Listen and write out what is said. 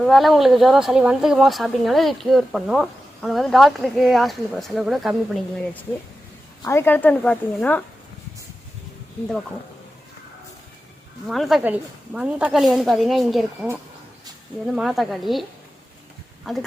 ஒருவேளை உங்களுக்கு ஜுரம் சளி வந்ததுக்கு சாப்பிட்டீங்கனாலும் இது க்யூர் பண்ணும். அவனுக்கு வந்து டாக்டருக்கு ஹாஸ்பிட்டல் போகிற செலவு கூட கம்மி பண்ணிக்கலாம் வச்சு. அதுக்கடுத்து வந்து பார்த்தீங்கன்னா இந்த பக்கம் மணத்தக்காளி. மணத்தக்காளி வந்து பார்த்திங்கன்னா இங்கே இருக்கும். இது வந்து மணத்தக்காளி. அதுக்கு.